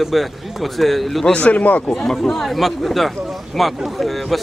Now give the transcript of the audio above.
Себе оце людина. Василь Макух. Да, Макух.